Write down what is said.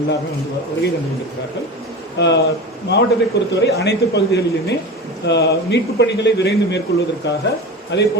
எல்லாருமே வந்து வருகை தந்து கொண்டிருக்கிறார்கள். மாவட்டத்தை பொறுத்தவரை அனைத்து பகுதிகளிலுமே மீட்பு பணிகளை விரைந்து மேற்கொள்வதற்காக அதே போல்.